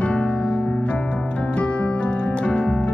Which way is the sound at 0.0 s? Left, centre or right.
Left.